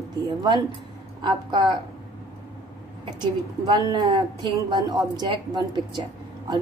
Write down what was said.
होती है। वन आपका activity, one thing, one object, one picture. और।